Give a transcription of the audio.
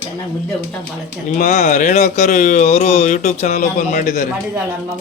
ಚೆನ್ನಾಗಿ ಮುದ್ದೆ ಊಟ ಭಾಳ ಚೆನ್ನಾಗಿ. ನಿಮ್ಮ ರೇಣು ಅಕ್ಕರು ಅವರು YouTube channel open ಮಾಡಿದ್ದಾರೆ. ಮಾಡಿದಾಳೆ ನನ್ನ ಮಗಳು.